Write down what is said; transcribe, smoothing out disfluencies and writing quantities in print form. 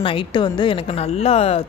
night வந்து எனக்கு நல்லா